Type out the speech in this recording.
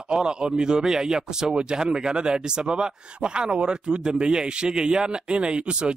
Ola oo Midoobay ayaa kusoo wajahan magaalada Addis Ababa, waxaana wararkii u dambeeyey ay sheegayaan inay usoo.